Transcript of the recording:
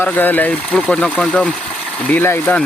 వరకు ఇప్పుడు కొంచెం కొంచెం డీల్ అవుతుంది.